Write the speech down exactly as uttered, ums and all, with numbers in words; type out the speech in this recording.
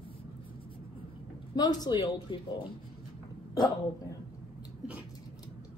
Mostly old people. The old man.